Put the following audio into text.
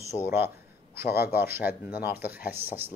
Sonra uşağa qarşı həddindən artıq həssaslaşır.